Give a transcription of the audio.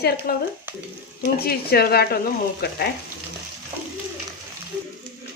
ചേർക്കുന്നത്. ഇഞ്ചി ചെറുതായിട്ടൊന്ന് മൂക്കട്ടെ.